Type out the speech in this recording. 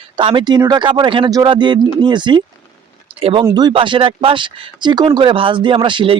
তো আমি তিনটা কাপড় এখানে জোড়া দিয়ে নিয়েছি এবং দুই পাশের এক পাশ চিকন করে ভাঁজ দিয়ে আমরা সেলাই।